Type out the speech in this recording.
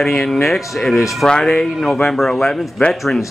Eddie and Nick's. It is Friday, November 11th, Veterans